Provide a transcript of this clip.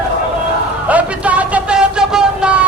পিতা যেতে দেব না।